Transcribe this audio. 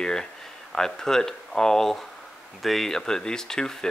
Here, I put these two